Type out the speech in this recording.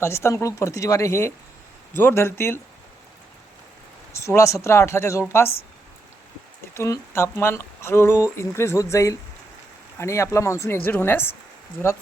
राजस्थानकडून परतीचे वारे हे जोर धरतील 16, 17, 18च्या जवळपास. तिथून तापमान हळूहळू इन्क्रीज होत जाईल आणि आपला मान्सून एक्झिट होण्यास जोरात.